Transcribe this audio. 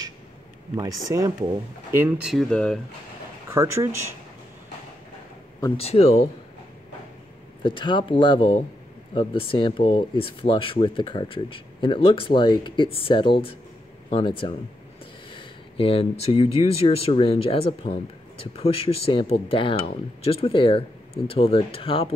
My sample into the cartridge until the top level of the sample is flush with the cartridge. And it looks like it settled on its own. And so you'd use your syringe as a pump to push your sample down, just with air, until the top